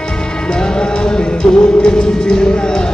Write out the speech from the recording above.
Nada mejor que tu tierra.